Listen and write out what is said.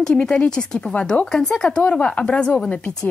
Металлический поводок, в конце которого образована петелька.